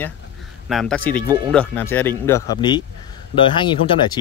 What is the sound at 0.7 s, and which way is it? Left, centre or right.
Speech, centre.